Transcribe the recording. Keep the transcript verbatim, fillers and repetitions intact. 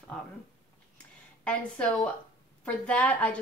Um, and so for that, I just